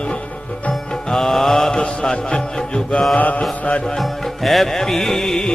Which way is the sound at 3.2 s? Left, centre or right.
Left.